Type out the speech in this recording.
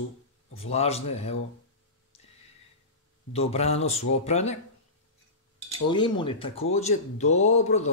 Vlažne, evo, dobrano su oprane. Limun je takođe dobro.